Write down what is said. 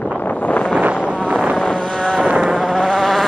(no speech)